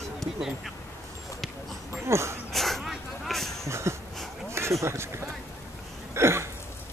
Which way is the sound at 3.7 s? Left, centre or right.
Right.